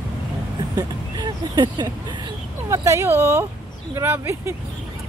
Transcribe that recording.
Tumatayo oh. Grabe.